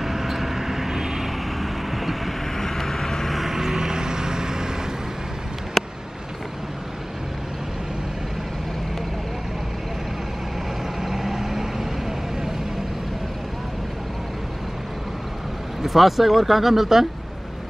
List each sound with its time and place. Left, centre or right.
0.0 s vehicle: centre
2.5 s vehicle: centre
3.3 s vehicle: centre
3.5 s vehicle: centre
5.8 s vehicle: centre
11.0 s vehicle: centre
15.8 s speech: centre